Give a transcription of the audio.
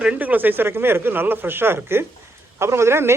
2 kilo size வரைக்குமே இருக்குது. நல்லா ஃப்ரெஷ்ஷாக இருக்குது. அப்புறம் பார்த்தீங்கன்னா.